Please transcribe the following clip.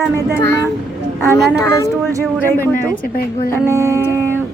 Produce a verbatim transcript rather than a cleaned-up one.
મેદાનમાં આ નાનકડા સ્ટોલ જેવું રાખ્યું હતું અને.